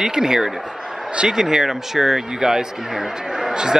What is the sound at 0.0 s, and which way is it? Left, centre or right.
Speech, centre.